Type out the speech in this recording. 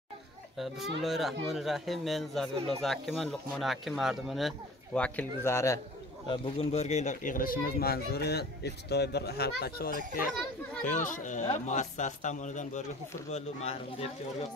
Bismillahirrohmanirrohim. Men Zabiyullo Zakiman, Luqmon Hakim mardumini vakil guzari. Bugun bu yerga yig'ilishimiz manzuri iftitohi bir halqacha ki Quyosh muassasasi tomonidan bu yerga hufur bo'ldi, mahrumni ixtiyorga.